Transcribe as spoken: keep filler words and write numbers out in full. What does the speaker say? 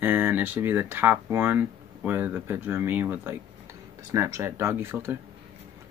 And it should be the top one with a picture of me with like the Snapchat doggy filter.